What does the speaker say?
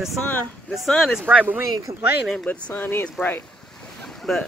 The sun is bright, but we ain't complaining, but the sun is bright. But